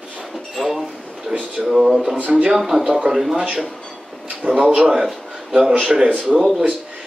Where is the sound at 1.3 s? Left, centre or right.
Right.